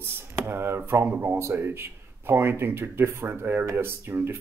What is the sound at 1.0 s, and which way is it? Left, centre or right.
Speech, centre.